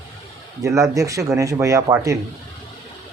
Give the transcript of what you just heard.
जिल्हाध्यक्ष गणेश भैया पाटील.